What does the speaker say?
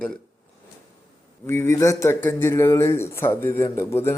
വിവിധ തെക്കൻ ജില്ലകളിൽ സാധ്യതയുണ്ട്.